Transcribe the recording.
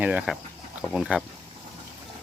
ให้ด้วยนะครับ ขอบคุณครับ